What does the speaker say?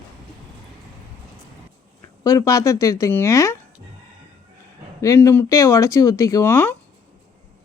ஒரு பாத்திரத்தை எடுத்துங்க. 2 முட்டையை உடச்சி ஊற்றிக்குவோம்.